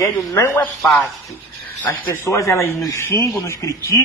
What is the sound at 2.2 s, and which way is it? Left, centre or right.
A man's voice, left.